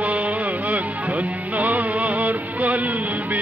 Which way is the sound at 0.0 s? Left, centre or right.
Right.